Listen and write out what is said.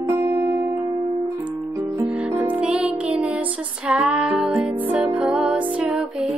I'm thinking it's just how it's supposed to be.